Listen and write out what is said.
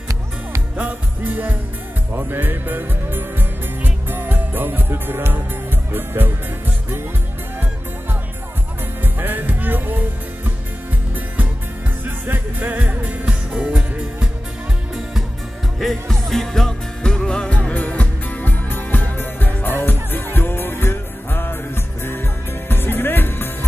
Dat jij van mij bent, want het raakt me telkens weer. En je ogen, ze zeggen mij zoveel. Ik zie dat verlangen als ik door je haren streel. Zing mee!